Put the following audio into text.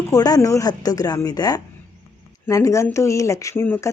ಕೂಡ 110 ಗ್ರಾಮ್ ಇದೆ. ನನಗಂತೂ ಈ ಲಕ್ಷ್ಮಿ ಮುಖ.